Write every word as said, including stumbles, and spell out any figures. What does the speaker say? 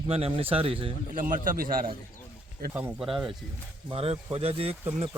એમની સારી છે. એટલે મરચાં બી સારા છે. એ ફાર્મ ઉપર આવે છે. મારે ફોજાજી એક તમને.